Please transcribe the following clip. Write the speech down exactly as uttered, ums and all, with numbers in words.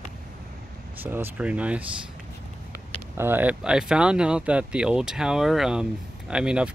So that's pretty nice. Uh, I, I found out that the old tower, um, I mean, of